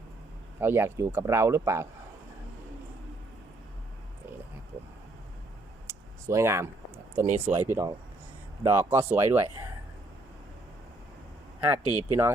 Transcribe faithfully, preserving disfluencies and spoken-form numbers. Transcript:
เขาอยากอยู่กับเราหรือเปล่า นี่นะครับผม สวยงามต้นนี้สวยพี่น้อง ดอกก็สวยด้วย ห้ากลีบพี่น้อง